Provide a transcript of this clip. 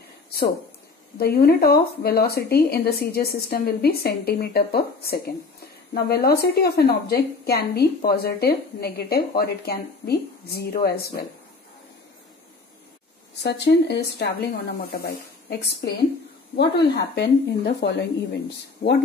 So the unit of velocity in the CGS system will be centimeter per second. Now velocity of an object can be positive, negative, or it can be zero as well. Sachin is traveling on a motorbike. Explain what will happen in the following events. What